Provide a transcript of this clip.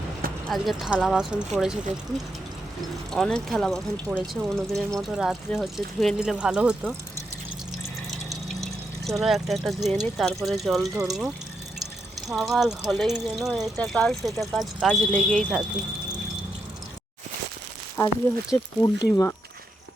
আজকে থালা বাসন পড়েছে দেখুন, অনেক থালা বাসন পড়েছে। অন্যদিনের মতো রাত্রে হচ্ছে ধুয়ে নিলে ভালো হতো। চলো একটা একটা ধুয়ে নিই, তারপরে জল ধরবো। সকাল হলেই যেন এটা কাজ সেটা কাজ, কাজ লেগেই থাকে। আজকে হচ্ছে পূর্ণিমা।